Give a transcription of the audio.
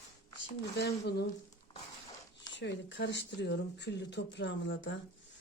Şimdi ben bunu şöyle karıştırıyorum küllü toprağımla da.